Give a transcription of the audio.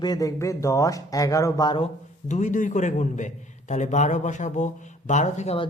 দেখবে 10, 11, 12, 2 2 করে গুনবে, তাহলে 12 বসাবো, 12 থেকে আবার।